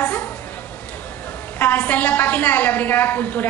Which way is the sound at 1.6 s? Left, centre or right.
Left.